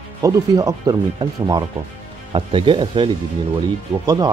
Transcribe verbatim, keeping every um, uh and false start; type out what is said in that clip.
خاضوا فيها أكثر من ألف معركة، حتى جاء خالد بن الوليد وقضى.